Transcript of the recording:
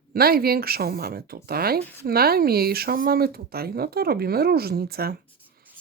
Największą mamy tutaj, najmniejszą mamy tutaj. No to robimy różnicę.